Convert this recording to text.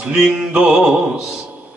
Lindos.